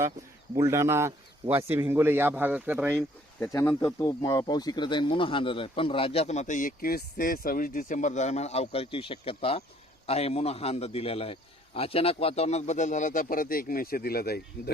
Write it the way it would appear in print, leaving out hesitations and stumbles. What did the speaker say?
बुलढाणा, वाशिम, हिंगोली या भागाकडे राहील. त्याच्यानंतर तो पाऊस इकडे जाईल म्हणून हा अंदाज आहे. पण राज्यात मात्र 21 ते 26 डिसेंबर दरम्यान अवकाळीची शक्यता आहे म्हणून हा अंदाज दिलेला आहे. अचानक वातावरणात बदल झाला तर परत एक मेसेज दिला जाईल.